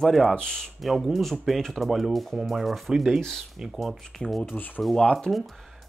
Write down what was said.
Variados. Em alguns o Pentium trabalhou com uma maior fluidez, enquanto que em outros foi o Athlon.